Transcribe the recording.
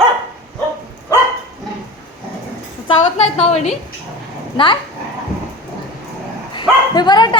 चावत नाहीत ना वहिनी? नाही, हे बरं.